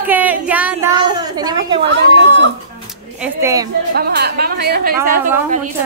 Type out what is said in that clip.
Que ya andamos, teníamos que guardar mucho. Vamos a ir a revisar esto con.